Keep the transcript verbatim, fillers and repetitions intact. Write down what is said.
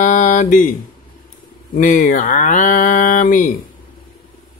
Ni'ami.